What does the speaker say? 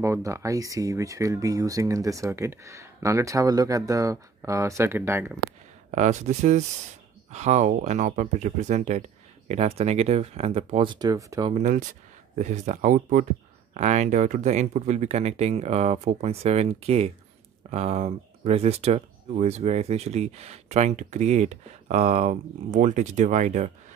About the IC which we'll be using in this circuit. Now let's have a look at the circuit diagram. So this is how an OpAmp is represented. It has the negative and the positive terminals. This is the output, and to the input we'll be connecting a 4.7K resistor. Is we are essentially trying to create a voltage divider.